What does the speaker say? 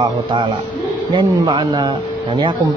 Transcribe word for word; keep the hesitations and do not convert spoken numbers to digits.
Ta'ala. Yan maana na niya.